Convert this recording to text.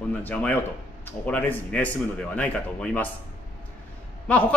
こんなん邪魔よと怒られずにね、済むのではないかと思います。まあ他